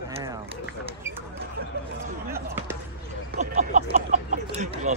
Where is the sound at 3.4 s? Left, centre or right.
Right.